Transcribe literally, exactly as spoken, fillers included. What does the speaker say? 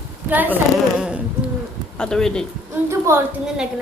അത് വിടി. എനിക്ക് പുറത്തുനിന്ന് ഉണ്ടാക്കണ.